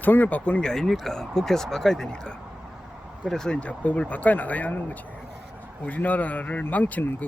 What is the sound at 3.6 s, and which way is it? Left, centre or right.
Speech, left.